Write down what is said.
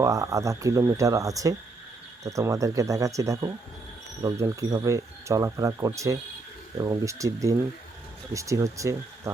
আধা কিলোমিটার আছে। তো তোমাদেরকে দেখাচ্ছি, দেখো লোকজন কিভাবে চলাফেরা করছে এবং বৃষ্টির দিন, বৃষ্টি হচ্ছে। তো।